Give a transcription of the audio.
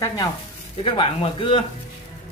Khác nhau. Chứ các bạn mà cứ.